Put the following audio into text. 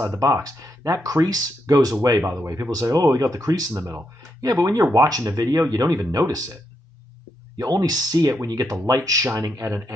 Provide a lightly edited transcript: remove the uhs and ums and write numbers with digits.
The box. That crease goes away, by the way. People say, oh, you got the crease in the middle. Yeah, but when you're watching the video, you don't even notice it. You only see it when you get the light shining at an